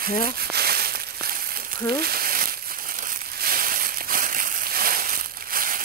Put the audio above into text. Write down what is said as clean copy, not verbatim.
Hail proof.